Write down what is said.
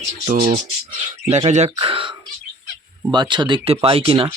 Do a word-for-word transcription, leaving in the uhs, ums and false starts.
তো দেখা যাক বাচ্চা দেখতে পাই কি না।